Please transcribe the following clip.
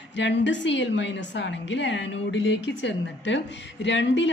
2 Cl- ആണെങ്കിൽ ആനോഡിലേക്ക് ചെന്നിട്ട് 2.